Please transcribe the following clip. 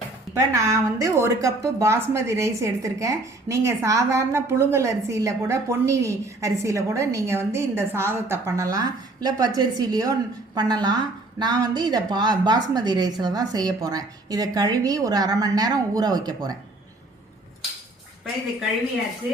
இப்போ நான் வந்து ஒரு கப்பு பாஸ்மதி ரைஸ் எடுத்திருக்கேன். நீங்கள் சாதாரண புழுங்கல் அரிசியில் கூட, பொன்னி அரிசியில் கூட நீங்கள் வந்து இந்த சாதத்தை பண்ணலாம். இல்லை பச்சரிசிலேயோ பண்ணலாம். நான் வந்து இதை பாஸ்மதி ரைஸில் தான் செய்ய போகிறேன். இதை கழுவி ஒரு அரை மணி நேரம் ஊற வைக்க போகிறேன். இப்போ இதை கழுவியாச்சு.